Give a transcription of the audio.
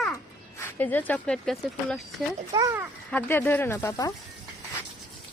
এই যে চকলেট গাছে ফুল আসছে। হাত দিয়ে ধরো না পাপা।